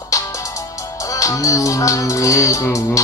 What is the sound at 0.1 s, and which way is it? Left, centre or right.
Music, left.